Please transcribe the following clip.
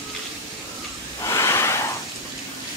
(no speech)